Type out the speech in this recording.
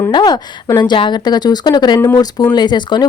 మనం జాగ్రత్తగా చూసుకొని ఒక 2-3 స్పూన్లు వేసేసుకొని.